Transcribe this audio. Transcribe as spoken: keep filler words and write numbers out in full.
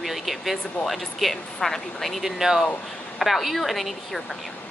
Really get visible and just get in front of people. They need to know about you and they need to hear from you.